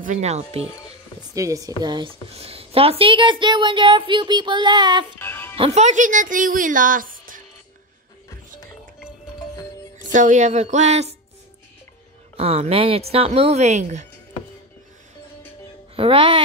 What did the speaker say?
Vanellope. Let's do this, you guys. So I'll see you guys there when there are a few people left. Unfortunately, we lost. So we have requests. Oh man, it's not moving. Alright.